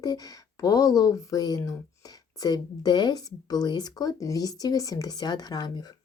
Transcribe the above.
Половину. Це десь близько 280 грамів.